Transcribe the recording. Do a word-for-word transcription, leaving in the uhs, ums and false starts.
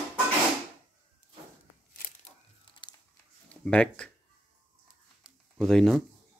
Back हुँदैन।